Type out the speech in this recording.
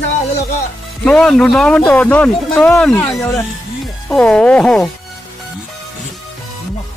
ใช่แล้วเราก็ โน่นดูน้องมันโดดโน่นโน่น โอ้โห